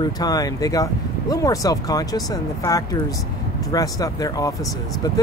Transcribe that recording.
Through time, they got a little more self-conscious, and the factors dressed up their offices. But